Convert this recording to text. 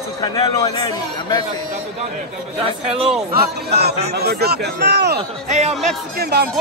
To Canelo and Eddie, a message. Just hello. Have a good time. Hey, I'm Mexican, but I'm going.